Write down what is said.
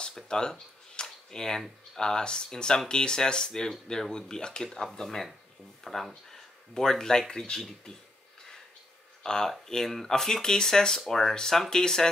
Hospital. And in some cases, there would be acute abdomen, parang board-like rigidity. In a few cases or some cases,